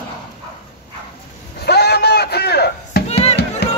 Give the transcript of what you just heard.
Слава нації!